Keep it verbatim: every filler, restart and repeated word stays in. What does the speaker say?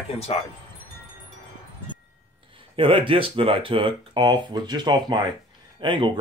Inside. Yeah, that disc that I took off was just off my angle.